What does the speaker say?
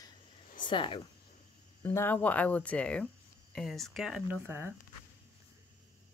So now what I will do is get another.